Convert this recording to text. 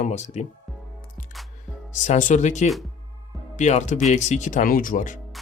Bahsedeyim. Sensördeki bir artı bir eksi iki tane uç var.